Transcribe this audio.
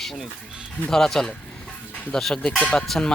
19-20 ধরা চলে। দর্শক দেখতে পাচ্ছেন।